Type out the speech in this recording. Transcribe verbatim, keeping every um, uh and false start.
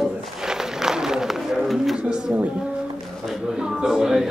You're so silly. So when I.